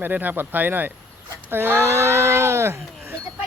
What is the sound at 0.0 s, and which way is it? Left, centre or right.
Speech, right.